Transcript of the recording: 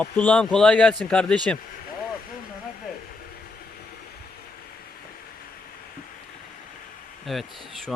Abdullah'ım kolay gelsin kardeşim. Sağ olasın Mehmet Bey. Evet, şu